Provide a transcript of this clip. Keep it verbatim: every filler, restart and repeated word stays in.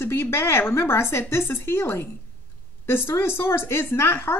To be bad. Remember, I said this is healing. This Three of Swords is not heart.